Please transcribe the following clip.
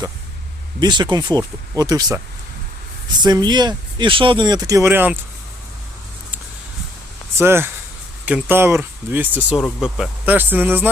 Більше комфорту. От і все. З цим є. І ще один є такий варіант. Це Кентавр 240 БП. Теж ціни не знаю.